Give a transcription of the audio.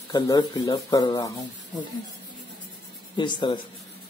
Colour fill up कर रहा हूँ। ओके, इस तरह से।